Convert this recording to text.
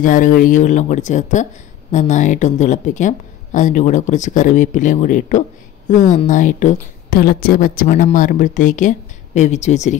Jar കഴുകി വെള്ളം കൂടി ചേർത്ത് നന്നായിട്ടൊന്ന് തിളപ്പിക്കാം. അതിന്റെ കൂടെ കുറച്ച് കറിവേപ്പിലയും കൂടി ഇട്ടു. ഇത് നന്നായിട്ട് തിളച്ച് പച്ചമണം മാറുമ്പോഴത്തേക്ക് വേവിച്ച് വെച്ചിരിക്കുന്ന.